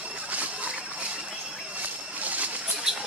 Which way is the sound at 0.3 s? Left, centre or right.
Right.